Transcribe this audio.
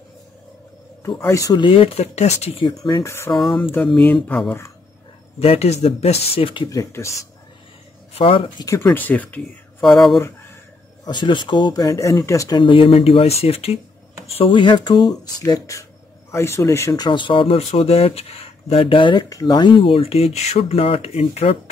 To isolate the test equipment from the main power, that is the best safety practice for equipment safety, for our oscilloscope and any test and measurement device safety. So we have to select isolation transformer so that the direct line voltage should not interrupt.